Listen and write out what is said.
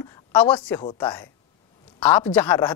अवश्य होता है। आप जहां रहते